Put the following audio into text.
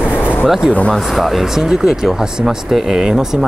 小田急ロマンスカー、新宿駅を発しまして、江ノ島。